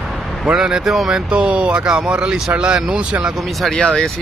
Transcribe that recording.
Bueno, en este momento acabamos de realizar la denuncia en la comisaría décima.